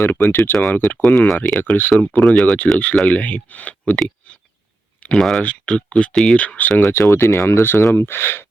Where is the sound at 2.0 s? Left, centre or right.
Centre.